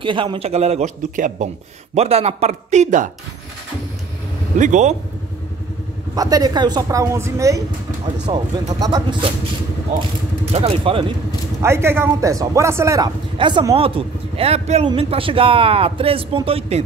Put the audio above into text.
Porque realmente a galera gosta do que é bom. Bora dar na partida. Ligou. Bateria caiu só pra 11,5. Olha só, o vento tá bagunçando. Ó, joga ali fora ali. Aí o que é que acontece? Ó, bora acelerar. Essa moto é pelo menos pra chegar a 13,80.